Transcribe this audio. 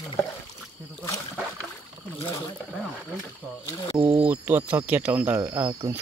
Kuv tuaj txog kiag rau ntawm kwv.